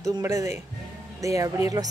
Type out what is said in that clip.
Costumbre de abrirlo.